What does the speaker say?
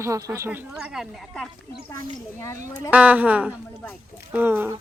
ഇത് കാണുന്നില്ല ഞാൻ അതുപോലെ. നമ്മൾ ബൈക്ക്. ആ.